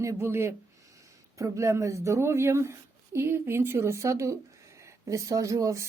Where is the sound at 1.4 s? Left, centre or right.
Right.